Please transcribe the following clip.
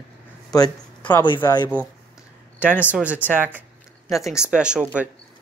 But probably valuable. Dinosaurs Attack, nothing special, but